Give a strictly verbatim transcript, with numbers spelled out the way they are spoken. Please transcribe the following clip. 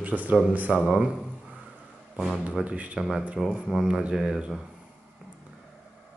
Przestronny salon, ponad dwadzieścia metrów. Mam nadzieję, że